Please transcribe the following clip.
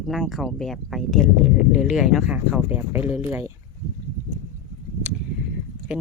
ำลังเข้าแบบไปเรื่อยๆเนาะค่ะ เข้าแบบไปเรื่อยๆ เป็น